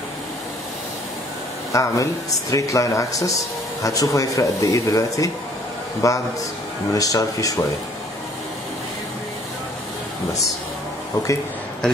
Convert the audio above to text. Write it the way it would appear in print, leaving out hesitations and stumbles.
اعمل straight line axis، هتشوفوا هيفرق قد إيه دلوقتي بعد ما نشتغل فيه شوية بس. Okay.